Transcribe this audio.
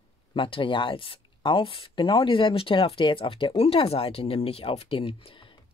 Materials auf genau dieselbe Stelle, auf der jetzt auf der Unterseite, nämlich auf dem